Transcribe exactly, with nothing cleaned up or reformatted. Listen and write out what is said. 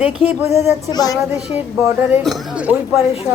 দেখেই বোঝা যাচ্ছে বাংলাদেশের বর্ডারের ওই পারে সব।